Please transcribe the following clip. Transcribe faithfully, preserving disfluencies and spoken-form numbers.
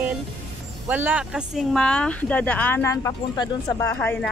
Wala kasing madadaanan papunta dun sa bahay na.